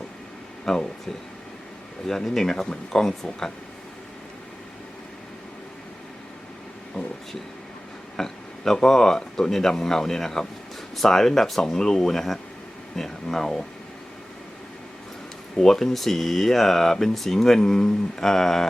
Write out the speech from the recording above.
เอาโอเค ขออนุญาตนิดหนึ่งนะครับ เหมือนกล้องโฟกัส โอเค ฮะแล้วก็ตัวเนี่ยดำเงาเนี่ยนะครับ สายเป็นแบบ2รูนะฮะ เนี่ยเงา หัวเป็นสีเงิน